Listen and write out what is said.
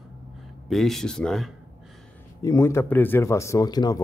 Peixes, né? E muita preservação aqui na volta.